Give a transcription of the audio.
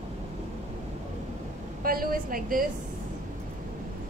Pallu is like this.